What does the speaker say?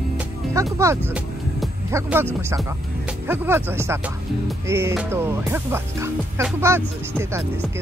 100バーツ、100バーツもしたか、100バーツはしたか、100バーツか、100バーツしてたんですけ